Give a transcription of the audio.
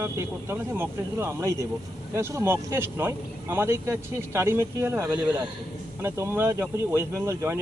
Pay করতে হবে না, সেই মক টেস্টগুলো আমরাই দেবো। এটা শুধু মক টেস্ট নয়, আমাদের কাছে স্টাডি মেটেরিয়ালও অ্যাভেলেবেল আছে। মানে তোমরা যখনই ওয়েস্ট বেঙ্গল জয়েন্ট।